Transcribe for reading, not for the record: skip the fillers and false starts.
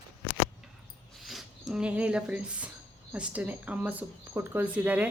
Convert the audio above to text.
ಏನಿಲ್ಲ ಫ್ರೆಂಡ್ಸ್, ಅಷ್ಟೇ. ಅಮ್ಮ ಸೊಪ್ಪು ಕೊಟ್ಟು ಕಳಿಸಿದ್ದಾರೆ.